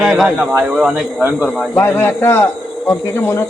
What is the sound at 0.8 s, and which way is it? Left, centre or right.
Speech, centre.